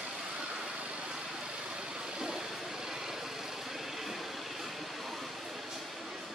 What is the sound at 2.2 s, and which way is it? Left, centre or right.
Vehicle, right.